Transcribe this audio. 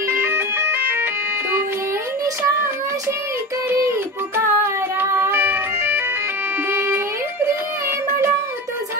तू ये निशा अशी करी पुकारा, दे प्रिये मला तुझा.